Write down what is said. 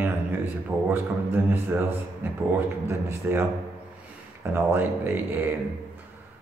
I knew it was the police coming down the stairs, the police coming down the stair, and I like, right,